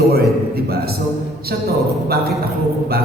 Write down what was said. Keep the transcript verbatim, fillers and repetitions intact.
Lord, di ba? So, siya to, kung bakit ako, kung bakit.